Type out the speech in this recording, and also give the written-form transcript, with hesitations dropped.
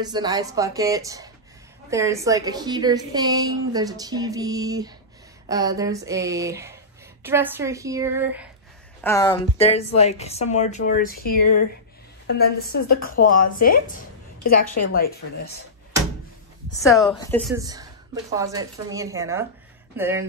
There's an ice bucket. There's like a heater thing. There's a TV. There's a dresser here. There's like some more drawers here. And then this is the closet. There's actually a light for this. So this is the closet for me and Hannah. Then